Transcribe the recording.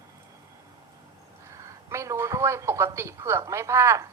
ไม่รู้ด้วยปกติเผือกไม่พลาด